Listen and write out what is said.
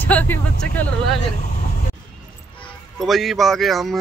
बच्चे खेलने लग रहे। तो भाई आ गए हम।